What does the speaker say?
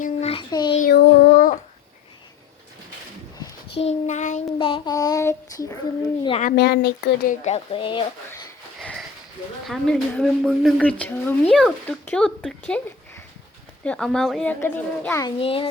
안녕하세요. 신나인데 지금 라면을 끓이려고 해요. 밤에 라면 먹는 거 처음이야? 어떡해 어떡해? 엄마 혼자 끓이는 게 아니에요.